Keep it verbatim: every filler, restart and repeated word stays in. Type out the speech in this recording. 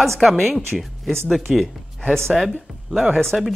Basicamente, esse daqui recebe, Léo, recebe.